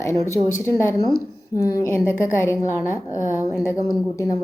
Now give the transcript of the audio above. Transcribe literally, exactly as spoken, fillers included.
എന്നോട് ചോദിച്ചിട്ടുണ്ടായിരുന്നു, എന്തൊക്കെ കാര്യങ്ങളാണ്, എന്തൊക്കെ മുൻകൂട്ടി നമ്മൾ.